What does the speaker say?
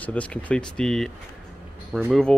So this completes the removal.